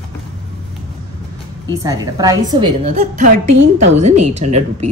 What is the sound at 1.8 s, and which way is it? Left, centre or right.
A woman's voice, centre.